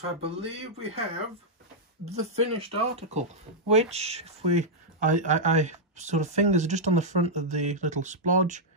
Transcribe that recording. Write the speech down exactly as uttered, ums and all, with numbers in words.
I believe we have the finished article, which if we, I, I, I sort of fingers are just on the front of the little splodge.